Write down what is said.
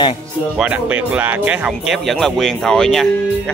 Và đặc biệt là cái hồng chép vẫn là quyền thoại nha.